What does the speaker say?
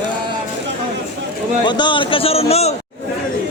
কত আর কেশর।